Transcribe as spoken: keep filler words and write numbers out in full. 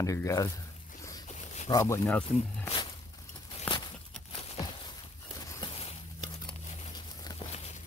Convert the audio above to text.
Here, guys. Probably nothing.